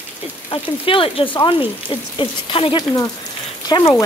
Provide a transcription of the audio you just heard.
I can feel it just on me. It's kind of getting the camera wet.